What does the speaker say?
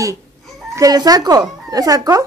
¿Qué le saco? ¿Le saco?